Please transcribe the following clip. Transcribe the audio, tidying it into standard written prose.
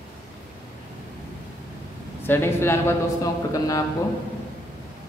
Settings पे जाने के बाद दोस्तों ऊपर करना है आपको।